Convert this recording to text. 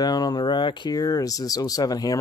Down on the rack here is this 07 Hammer.